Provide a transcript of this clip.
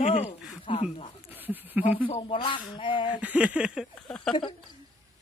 Kham la. Ong song bo lăng e.